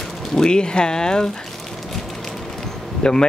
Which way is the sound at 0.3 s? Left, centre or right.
Centre.